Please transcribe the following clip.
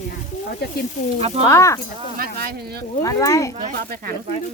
เขาจะกินปู เอาพ่อ มัดไว้ทีนี้ มัดไว้ แล้วก็เอาไปขัง